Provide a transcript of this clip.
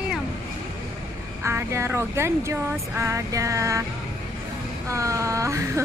Ada Rogan Josh, ada.